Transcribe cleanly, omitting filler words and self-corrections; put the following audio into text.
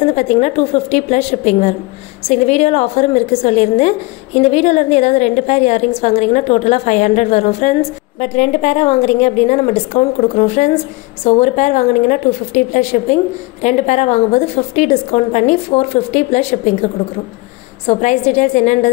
வந்து பார்த்தீங்கன்னா 250 plus shipping வரும். ஸோ இந்த வீடியோவில் ஆஃபரும் இருக்குது சொல்லியிருந்தேன். இந்த வீடியோவிலேருந்து ஏதாவது ரெண்டு பேர் இயரிங்ஸ் வாங்குறீங்கன்னா டோட்டலாக 500 வரும் ஃப்ரெண்ட்ஸ். பட் ரெண்டு பேராக வாங்குறீங்க அப்படின்னா நம்ம டிஸ்கவுண்ட் கொடுக்குறோம் ஃப்ரெண்ட்ஸ். ஸோ ஒரு பேர் வாங்குனீங்கன்னா 250 ப்ளஸ் ஷிப்பிங், ரெண்டு பேராக வாங்கும்போது 50 டிஸ்கவுண்ட் பண்ணி 450 ப்ளஸ் ஷிப்பிங்க்கு கொடுக்குறோம். So price details என்னன்றது.